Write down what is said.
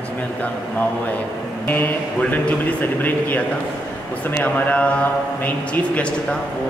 अजमेर का माओ है। मैं golden jubilee celebrate किया था, उस समय हमारा main chief guest था वो।